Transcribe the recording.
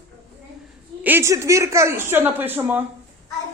І четвірка, що напишемо?